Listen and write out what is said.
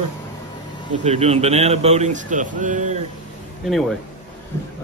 But they're doing banana boating stuff there. Anyway.